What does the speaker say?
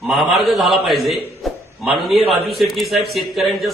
महामार्ग झाला पाहिजे. माननीय राजू शेट्टी साहेब शेतकऱ्यांच्या.